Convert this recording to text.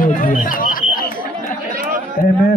MS.